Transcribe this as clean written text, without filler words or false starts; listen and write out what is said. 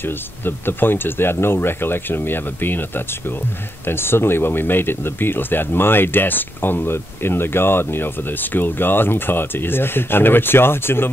The point is they had no recollection of me ever being at that school. Then suddenly when we made it in the Beatles, they had my desk in the garden, you know, for the school garden parties, and they were charging the